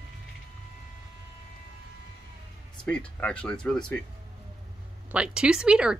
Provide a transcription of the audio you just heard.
Sweet, actually. It's really sweet. Like too sweet or